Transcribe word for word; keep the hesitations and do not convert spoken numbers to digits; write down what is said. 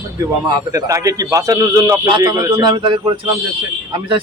দিব আমার হাতে। তাকে কি বাঁচানোর জন্য আপনি বিয়ে করেছেন? বাঁচানোর জন্য আমি তাকে করেছিলাম যে সে- আমি চাই।